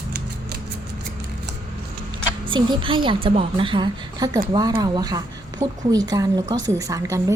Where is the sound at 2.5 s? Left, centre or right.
Right.